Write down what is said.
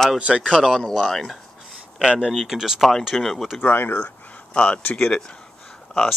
I would say cut on the line, and then you can just fine tune it with the grinder to get it.